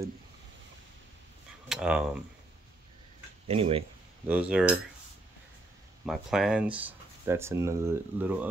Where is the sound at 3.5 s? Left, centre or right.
Centre.